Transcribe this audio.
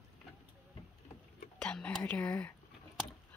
The murder.